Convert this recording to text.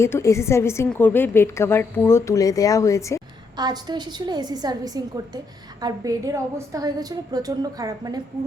যেহেতু AC servicing করবে, bed cover পুরো তুলে দেওয়া হয়েছে। আজ তো এসেছিলো এসি সার্ভিসিং করতে, আর বেডের অবস্থা হয়ে গেছিলো প্রচণ্ড খারাপ, মানে পুরো।